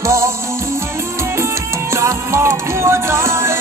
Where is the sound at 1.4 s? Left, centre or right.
Right.